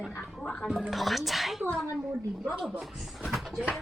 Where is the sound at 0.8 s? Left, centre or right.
Centre.